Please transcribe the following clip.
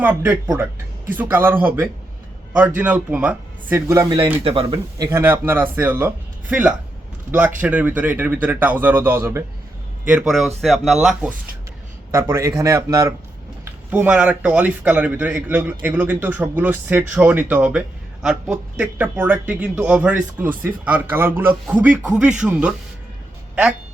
Update product, কিছু colour হবে, original Puma সেটগুলা মিলাই নিতে পারবেন। এখানে আপনার আছে হলো ফিলা ব্ল্যাক শেডের ভিতরে, এটার ভিতরে ট্রাউজারও দেওয়া যাবে। এরপরে হচ্ছে আপনার লাকোস্ট, তারপরে এখানে আপনার পুমার আর একটা অলিভ কালারের ভিতরে। এগুলো কিন্তু সবগুলো সেট সহ নিতে হবে। আর প্রত্যেকটা প্রোডাক্টই কিন্তু ওভার এক্সক্লুসিভ, আর কালারগুলো খুবই খুবই সুন্দর। এক।